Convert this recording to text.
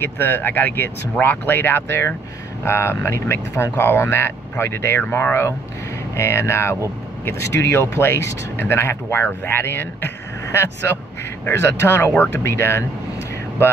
I got to get some rock laid out there. I need to make the phone call on that probably today or tomorrow, and we'll get the studio placed, and then I have to wire that in. So there's a ton of work to be done.